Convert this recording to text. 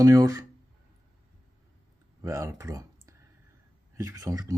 Ve R Pro. Hiçbir sonuç.